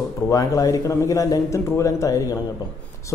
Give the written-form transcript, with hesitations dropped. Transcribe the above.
True angle ആയിരിക്കണമെങ്കിൽ ആ ലെങ്ത്തും true length ആയിരിക്കണം കേട്ടോ.